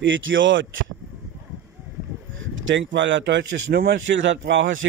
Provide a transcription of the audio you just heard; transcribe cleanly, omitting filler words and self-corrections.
Idiot! Denkt, weil er deutsches Nummernschild hat, braucht er sich.